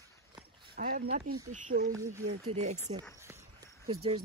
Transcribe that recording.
I have nothing to show you here today except because there's